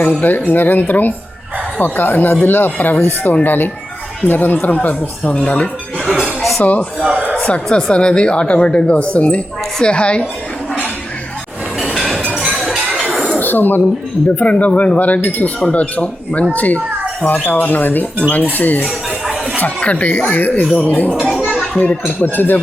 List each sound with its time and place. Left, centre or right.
0.0 s a woman's voice: left
6.1 s music: centre
6.6 s a woman's voice: left
7.0 s a sound: right
7.4 s a woman's voice: left
12.6 s clink: centre
13.4 s speech: left
14.3 s a woman's voice: left
22.2 s speech: left